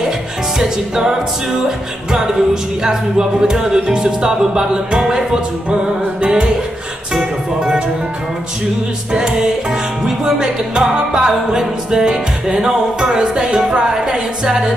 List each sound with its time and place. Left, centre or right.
0.6 s music: centre
9.1 s music: centre